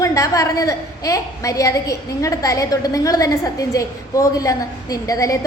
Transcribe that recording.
കൊണ്ടാ പറഞ്ഞത്. മര്യാദയ്ക്ക് നിങ്ങളുടെ തലയെ തൊട്ട് നിങ്ങൾ തന്നെ സത്യം ചെയ്, പോകില്ലെന്ന്. നിന്റെ തലയെ.